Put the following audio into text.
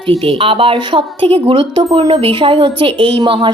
আবার সব থেকে গুরুত্বপূর্ণ বিষয় হচ্ছে এই মহা।